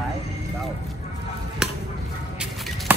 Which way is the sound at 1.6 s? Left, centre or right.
Centre.